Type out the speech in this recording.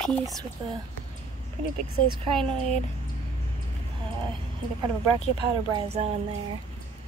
Piece with a pretty big size crinoid, either part of a brachiopod or bryozoan there.